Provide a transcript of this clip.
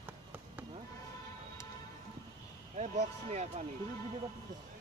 এই বক্স নিয়ে পানি।